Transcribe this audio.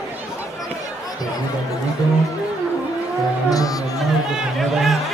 Poquito a poquito. El animal es normal que se muera.